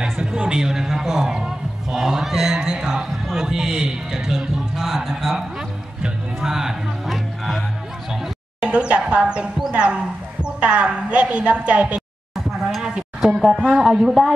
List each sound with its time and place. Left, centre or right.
0.2 s a man's voice: centre
6.0 s music: centre
8.1 s a man's voice: centre
12.4 s a sound: centre
12.8 s a sound: centre
13.3 s speech: centre